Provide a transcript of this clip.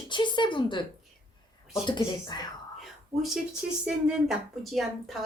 7세 분들 어떻게 될까요? 57세는 나쁘지 않다.